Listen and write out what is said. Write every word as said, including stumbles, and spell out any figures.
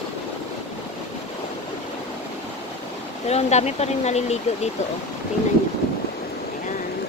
Pero ang dami pa rin naliligo dito, oh. Tingnan niyo. Ayan.